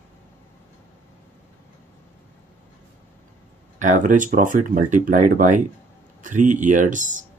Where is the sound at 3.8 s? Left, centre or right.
Right.